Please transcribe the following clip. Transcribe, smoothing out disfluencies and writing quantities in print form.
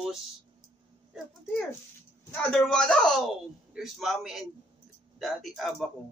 Here, put here. Another one. Oh, there's Mommy and Daddy Abaco.